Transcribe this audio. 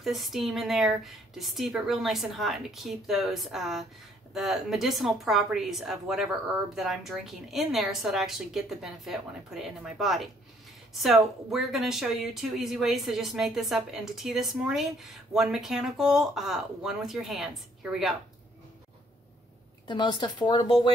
The steam in there to steep it real nice and hot and to keep those the medicinal properties of whatever herb that I'm drinking in there so that I actually get the benefit when I put it into my body. So we're going to show you two easy ways to just make this up into tea this morning. One mechanical, one with your hands. Here we go. The most affordable way.